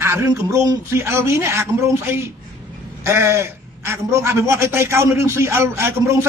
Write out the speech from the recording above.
អារឿងគម្រោង CLV នេះអាគម្រោងស្អីអេអាគម្រោងអភិវឌ្ឍអីត្រីកោណរឿង CL គម្រោង។